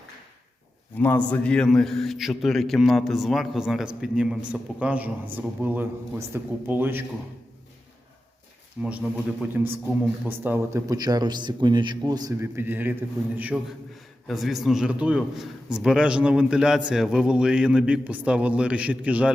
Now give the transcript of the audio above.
У нас задіяних 4 кімнати зверху. Зараз піднімемося, покажу. Зробили ось таку поличку. Можна буде потім з кумом поставити по чарочці конячку, собі підігріти конячок. Я, звісно, жартую. Збережена вентиляція, вивели її на бік, поставили решітки.